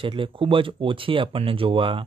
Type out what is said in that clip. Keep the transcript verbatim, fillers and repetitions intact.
એટલે ખૂબ જ ઓછી આપણને જોવા.